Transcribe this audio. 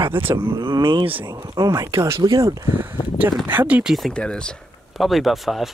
Wow, that's amazing. Oh my gosh, look at how, Devin, how deep do you think that is? Probably about 5.